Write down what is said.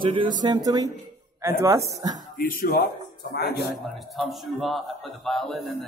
Introduce him to me and to us. He's Shuha. Hey guys, my name is Tom Shuha. I play the violin and the